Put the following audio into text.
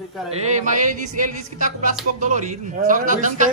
Ei, mas ele disse que tá com o braço um pouco dolorido. Só que tá dando.